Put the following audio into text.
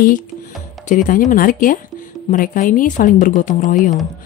Ceritanya menarik ya. Mereka ini saling bergotong royong.